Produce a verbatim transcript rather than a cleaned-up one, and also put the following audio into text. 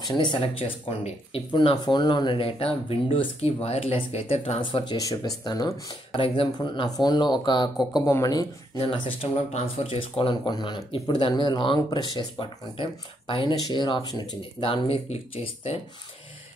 ఆప్షన్ని సెలెక్ట్ చేసుకోండి. ఇప్పుడు నా ఫోన్లో ఉన్న డేటా విండోస్కి వైర్లెస్కి అయితే ట్రాన్స్ఫర్ చేసి చూపిస్తాను. ఫర్ ఎగ్జాంపుల్, నా ఫోన్లో ఒక కుక్క బొమ్మని నేను నా సిస్టంలో ట్రాన్స్ఫర్ చేసుకోవాలనుకుంటున్నాను. ఇప్పుడు దాని మీద లాంగ్ ప్రెస్ చేసి పట్టుకుంటే పైన షేర్ ఆప్షన్ వచ్చింది. దాని మీద క్లిక్ చేస్తే.